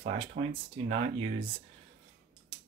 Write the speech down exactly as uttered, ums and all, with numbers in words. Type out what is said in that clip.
Flashpoints. Do not use